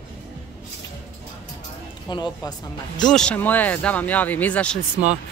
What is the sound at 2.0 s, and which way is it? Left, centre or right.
Speech, centre.